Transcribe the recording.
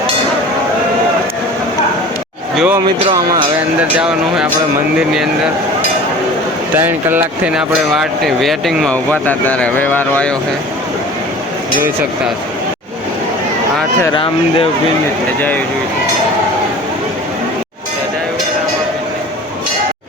જુઓ મિત્રો, આમાં હવે અંદર જવાનું હોય આપણે મંદિરની અંદર. 3 કલાક થઈને આપણે વાટ વેટિંગમાં ઊભા હતા, ત્યારે હવે વારો આવ્યો છે. જોઈ શકતા હશો, આ છે રામદેવ પીરની ધજાઓ. જોઈ શકો, ધજાઓ છે રામાપીરની.